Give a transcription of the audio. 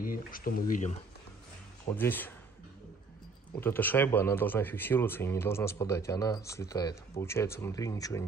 И что мы видим? Вот здесь вот эта шайба, она должна фиксироваться и не должна спадать. Она слетает. Получается, внутри ничего не